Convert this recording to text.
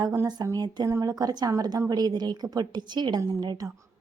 ആകുന്ന സമയത്ത് നമ്മൾ കുറച്ച് അമൃതം പൊടി ഇതിലേക്ക് പൊട്ടിച്ച് ഇടുന്നുണ്ട് കേട്ടോ.